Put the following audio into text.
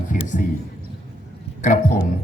เขต 4 กระผม